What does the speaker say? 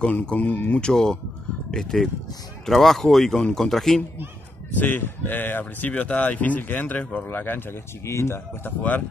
Con mucho trabajo y con trajín. Sí, al principio estaba difícil que entres por la cancha que es chiquita, cuesta jugar.